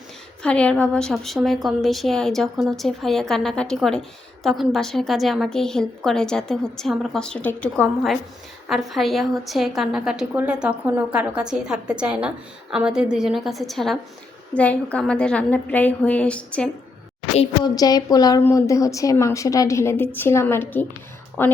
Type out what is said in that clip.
ফারিয়ার বাবা সবসময় কম বেশি যখন হচ্ছে ফারিয়া কান্নাকাটি করে তখন বাসার কাজে আমাকে হেল্প করে, যাতে হচ্ছে আমার কষ্টটা একটু কম হয়। আর ফারিয়া হচ্ছে কান্নাকাটি করলে তখন ও কারো কাছেই থাকতে চায় না, আমাদের দুজনের কাছে ছাড়া। যাই হোক, আমাদের রান্না প্রায় হয়ে এসছে। এই পর্যায়ে পোলাওর মধ্যে হচ্ছে মাংসটা ঢেলে দিচ্ছিলাম আর কি। অনেক।